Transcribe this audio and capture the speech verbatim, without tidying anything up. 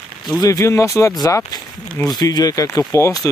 Nos envie no nosso WhatsApp, nos vídeos aí que eu posto.